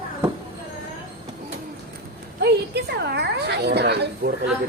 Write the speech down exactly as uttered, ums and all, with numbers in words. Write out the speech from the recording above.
ఓయ్, ఎక్కేసావా? గురకలు.